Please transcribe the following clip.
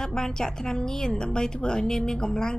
បានចាក់ថ្នាំញៀនដើម្បីធ្វើឲ្យនាងមានកម្លាំង។